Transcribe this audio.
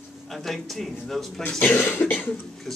and 18 in those places. Because